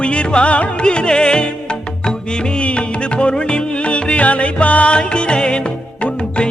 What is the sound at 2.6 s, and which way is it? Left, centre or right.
Music, left.